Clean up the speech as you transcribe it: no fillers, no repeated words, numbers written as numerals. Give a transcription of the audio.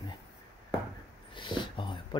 ね。ああ、やっぱり。